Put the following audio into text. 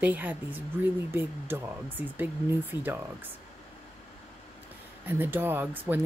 They had these really big dogs, these big Newfie dogs. And the dogs, when